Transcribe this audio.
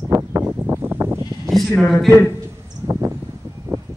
Misy ny nanantena.